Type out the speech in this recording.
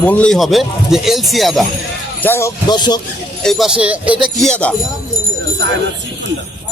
বললেই হবে যে এলসি আদা। যাই হোক দর্শক, এই পাশে এটা কি আদা?